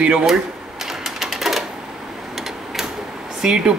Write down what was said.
0 volt, C to